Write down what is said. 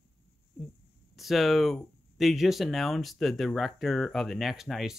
So they just announced the director of the next Night.